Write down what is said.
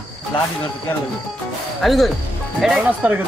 লাঠি ধরতে খেয়াল লাগে। আমি কই? এটা।